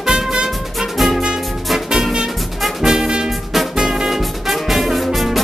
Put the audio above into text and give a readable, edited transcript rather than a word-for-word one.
(no speech)